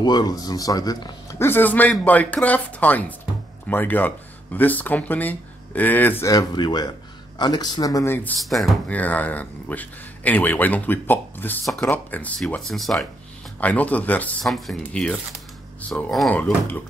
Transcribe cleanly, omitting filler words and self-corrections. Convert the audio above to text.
World is inside it. This is made by Kraft Heinz. My God, this company is everywhere. Alex Lemonade Stand. Yeah, I wish. Anyway, why don't we pop this sucker up and see what's inside? I noticed there's something here. So, oh, look, look.